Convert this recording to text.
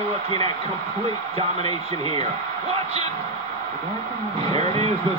Looking at complete domination here. Watch it! There it is, the